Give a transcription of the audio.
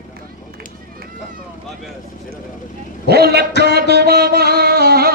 اوہ لکھاں دعاواں۔